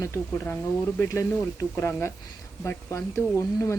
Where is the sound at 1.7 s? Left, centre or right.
Left.